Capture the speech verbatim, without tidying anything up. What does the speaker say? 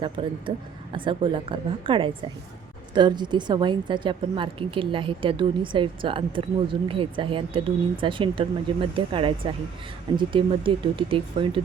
इंचापर्यंत असा गोलाकार भाग काढायचा आहे. तर जिथे सव्वा इंचाचे आपण मार्किंग केलेलं आहे त्या दोन्ही साईडचं अंतर मोजून घ्यायचं आहे आणि त्या दोन्हींचा सेंटर म्हणजे मध्य काढायचा आहे आणि जिथे मध्य येतो तिथे एक पॉईंट.